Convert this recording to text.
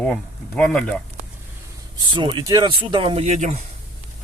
Вон, 2 ноля. Все, и теперь отсюда мы едем.